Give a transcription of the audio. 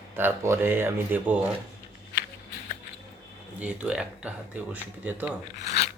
তারপরে আমি দেব, যেহেতু একটা হাতে অসুবিধে তো।